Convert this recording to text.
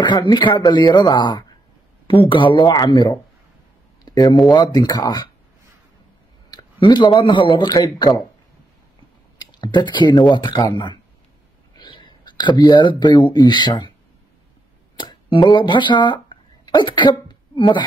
Markaa ninkaa dhallinyarada ah buugga ha loo camiro ee muwaadinka ah, mid labaadna ha looga qayb galo. Dadkeenna waa taqaanaan, qabyaalad bay u iishaan bahashaa cid ka madax.